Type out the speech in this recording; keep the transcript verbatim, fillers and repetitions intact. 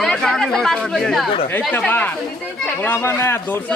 এইটা বা খোলা বানায়।